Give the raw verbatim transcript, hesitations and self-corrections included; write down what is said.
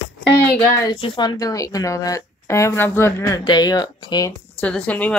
Hey guys, just wanted to let you know that I haven't uploaded in a day, okay? So this is gonna be my